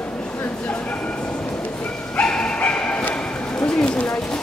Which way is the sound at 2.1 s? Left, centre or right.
Centre.